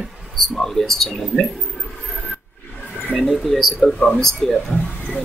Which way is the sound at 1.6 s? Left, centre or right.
Centre.